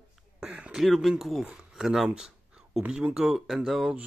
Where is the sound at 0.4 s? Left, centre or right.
Centre.